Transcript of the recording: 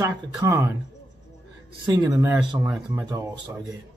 Chaka Khan singing the national anthem at the All-Star game.